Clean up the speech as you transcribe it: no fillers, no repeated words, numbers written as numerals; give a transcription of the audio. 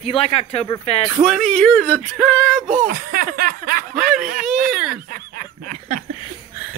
If you like Oktoberfest. 20 years of terrible! 20 years!